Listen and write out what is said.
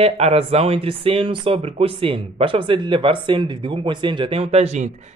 É a razão entre seno sobre cosseno. Basta você levar seno dividir com cosseno, já tem um tangente.